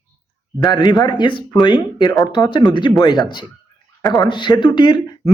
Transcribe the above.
The river is flowing এর অর্থ হচ্ছে নদীটি বয়ে যাচ্ছে। এখন সেতুটির